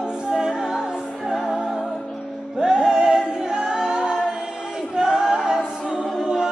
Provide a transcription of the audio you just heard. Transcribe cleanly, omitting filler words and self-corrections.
Παιδιά.